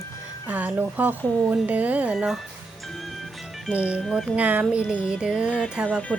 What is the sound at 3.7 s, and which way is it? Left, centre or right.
Music, centre.